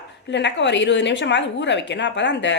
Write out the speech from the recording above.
இல்லைனாக்கா ஒரு 20 நிமிஷமாவது ஊற வைக்கணும். அப்போ தான் அந்த